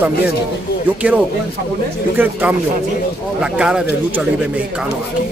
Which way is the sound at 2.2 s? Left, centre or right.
Centre.